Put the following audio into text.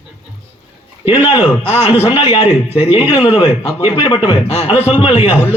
இருந்தாலும் அந்த சண்டாளி யாரு, எங்க இருந்தவர், எப்பேற்பட்டவர், அதை சொல்லுமா இல்லையா?